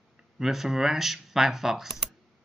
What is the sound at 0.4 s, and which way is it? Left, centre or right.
Speech, centre.